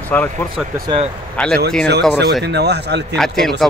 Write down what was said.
صارت فرصة على التين القبرصي. سوت لنا واحد على التين. على التين.